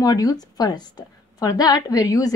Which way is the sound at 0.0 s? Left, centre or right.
Centre.